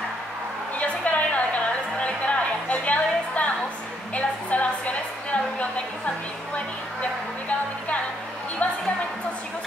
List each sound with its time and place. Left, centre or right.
0.7 s music: left
4.1 s a sound: left
6.5 s music: left